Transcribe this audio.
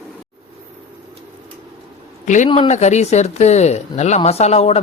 Clean பண்ண கறியை சேர்த்து நல்லா மசாலாவோட.